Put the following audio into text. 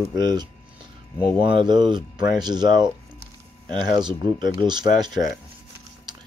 Is when one of those branches out and has a group that goes fast track.